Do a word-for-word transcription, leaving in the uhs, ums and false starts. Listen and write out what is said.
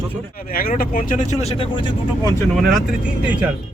এগারোটা পঞ্চান্ন ছিল, সেটা করেছে দুটো পঞ্চান্ন, মানে রাত্রি তিনটেই ছাড়বে।